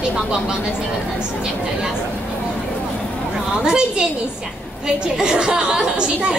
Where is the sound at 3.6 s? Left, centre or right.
Centre.